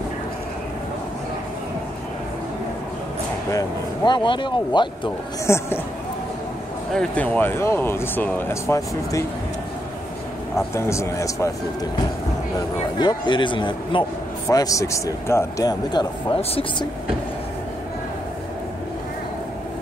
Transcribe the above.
Not bad, man. Why they all white though? Everything white. Oh, this is a S550. I think this is an S550, man. Better be right. Yep, it is an S. No, 560. God damn, they got a 560?